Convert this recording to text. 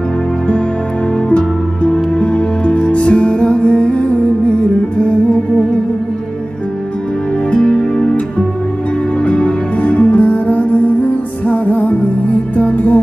사랑의 의미를 배우고 나라는 사람이 있단 걸.